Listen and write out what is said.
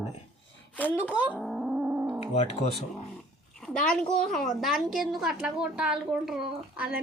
ఎందుకు? వాటి కోసం. దానికోసం. దానికి ఎందుకు అట్లా కొట్టాలనుకుంటారు? అది.